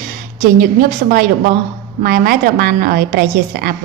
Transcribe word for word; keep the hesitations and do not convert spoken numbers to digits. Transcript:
ជាញឹកញាប់ស្បែករបស់ម៉ែម៉ែត្រូវបានឲ្យប្រែជាស្រអាប់។